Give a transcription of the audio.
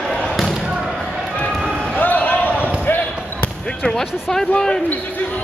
Victor, watch the sideline.